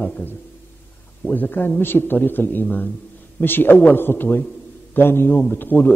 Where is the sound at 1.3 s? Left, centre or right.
Left.